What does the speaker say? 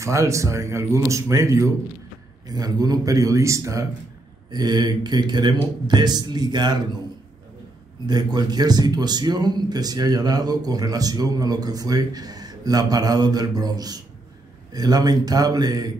Falsa en algunos medios, en algunos periodistas, que queremos desligarnos de cualquier situación que se haya dado con relación a lo que fue la parada del Bronx. Es lamentable.